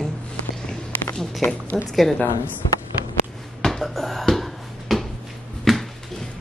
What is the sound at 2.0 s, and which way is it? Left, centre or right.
Speech, centre.